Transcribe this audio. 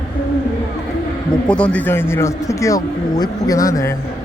못 보던 디자인이라 특이하고 예쁘긴 하네.